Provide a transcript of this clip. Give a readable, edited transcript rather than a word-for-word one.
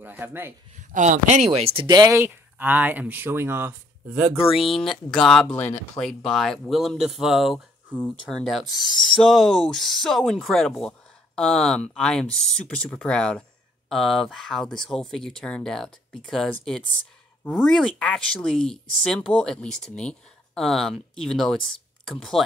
What I have made. Anyways, today I am showing off the Green Goblin, played by Willem Dafoe, who turned out so, so incredible. I am super, super proud of how this whole figure turned out, because it's really actually simple, at least to me, even though it's complex.